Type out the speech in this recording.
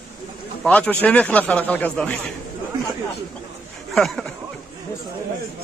ბაჩო, შენ ეხლა ხარ ახალგაზრდა მე.